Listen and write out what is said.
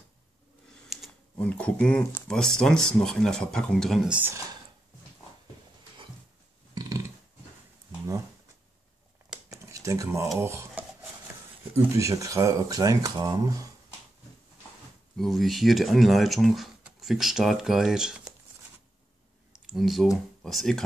Und gucken, was sonst noch in der Verpackung drin ist. Na? Ich denke mal auch der übliche Kleinkram. So wie hier die Anleitung, Quick Start Guide und so, was eh